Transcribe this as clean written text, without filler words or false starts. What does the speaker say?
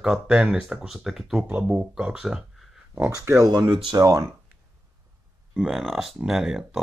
Tennistä, kun se teki tuplabuukkauksia. Onks kello nyt se on? Venas 14.